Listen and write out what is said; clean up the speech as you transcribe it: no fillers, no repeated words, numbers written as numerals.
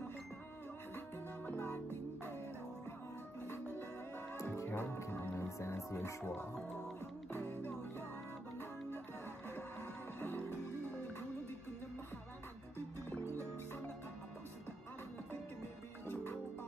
Okay, looking amazing as usual.